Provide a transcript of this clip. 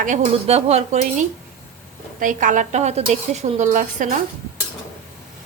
আগে হলুদ ব্যবহার করিনি, তাই কালারটা হয়তো দেখতে সুন্দর লাগছে না।